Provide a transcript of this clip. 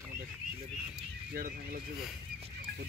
ଇଆଡ଼େ ଭାଙ୍ଗଲା।